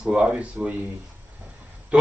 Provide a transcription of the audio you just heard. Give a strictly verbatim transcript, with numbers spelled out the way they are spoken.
Славі своїй.